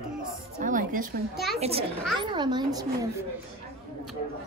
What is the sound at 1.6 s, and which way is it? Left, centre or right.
A child's voice, centre.